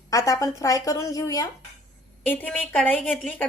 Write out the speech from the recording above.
आता आपण फ्राय करून घेऊया. इथे मी एक कढाई घेतली.